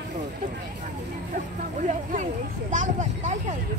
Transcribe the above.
拉了吧，拉一下。